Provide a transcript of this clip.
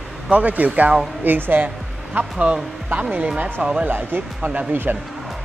Có cái chiều cao yên xe thấp hơn 8 mm so với lại chiếc Honda Vision.